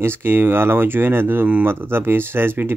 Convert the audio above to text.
इसके अलावा जो है ना मतलब इस साइज़ पे।